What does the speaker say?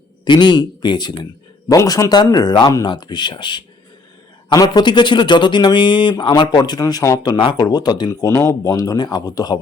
তিনি পেয়েছিলেন। বঙ্গসন্তান রামনাথ বিশ্বাস। আমার প্রতিজ্ঞা ছিল, যতদিন আমি আমার পর্যটন সমাপ্ত না করব ততদিন কোনো বন্ধনে আবদ্ধ হব।